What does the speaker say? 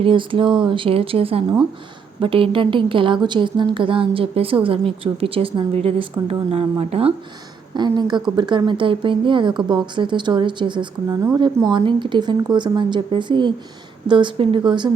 వీడియోస్లో షేర్ చేశాను. బట్ ఏంటంటే ఇంకెలాగో చేస్తున్నాను కదా అని చెప్పేసి ఒకసారి మీకు చూపించేస్తున్నాను, వీడియో తీసుకుంటూ ఉన్నాను అనమాట. అండ్ ఇంకా కొబ్బరి కారం అయితే అయిపోయింది. అది ఒక బాక్స్లో అయితే స్టోరేజ్ చేసేసుకున్నాను. రేపు మార్నింగ్కి టిఫిన్ కోసం అని చెప్పేసి దోసపిండి కోసం.